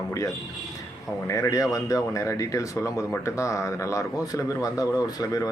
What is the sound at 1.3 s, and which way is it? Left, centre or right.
Speech, left.